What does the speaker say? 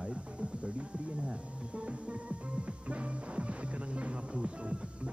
33 and a half. Ka ng mga puso.